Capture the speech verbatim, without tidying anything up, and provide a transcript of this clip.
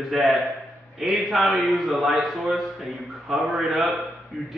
Is that anytime you use a light source and you cover it up, you